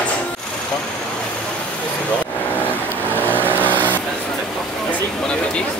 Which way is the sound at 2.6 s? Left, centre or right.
Left.